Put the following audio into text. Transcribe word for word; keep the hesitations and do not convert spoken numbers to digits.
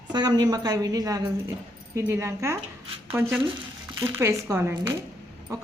సగం నిమ్మకాయ పిండి పిండినాక కొంచెం ఉప్పు వేసుకోవాలండి. ఒక.